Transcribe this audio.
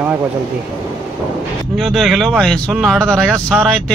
एक बार जल्दी। यो देख लो भाई, सुन्ना आड़ै रह गया सारा ही।